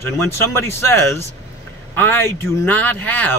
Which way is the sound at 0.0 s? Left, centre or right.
Centre.